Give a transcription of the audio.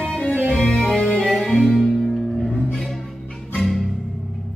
(no speech)